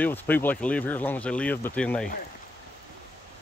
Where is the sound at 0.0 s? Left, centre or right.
Centre.